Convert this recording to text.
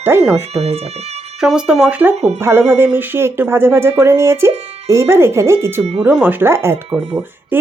নষ্ট হয়ে যাবে। সমস্ত মশলা খুব ভালোভাবে মিশিয়ে একটু ভাজা ভাজা করে নিয়েছি। এইবার এখানে কিছু গুঁড়ো মশলা অ্যাড করব।